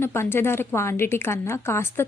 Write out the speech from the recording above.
పంచదార క్వాంటిటీ కన్నా కాస్త.